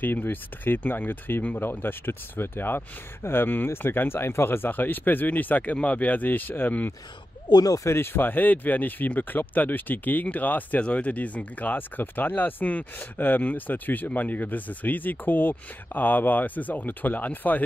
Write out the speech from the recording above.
Durchs Treten angetrieben oder unterstützt wird. Ja, ist eine ganz einfache Sache. Ich persönlich sage immer, wer sich unauffällig verhält, wer nicht wie ein Bekloppter durch die Gegend rast, der sollte diesen Grasgriff dran lassen. Ist natürlich immer ein gewisses Risiko, aber es ist auch eine tolle Anfahrhilfe.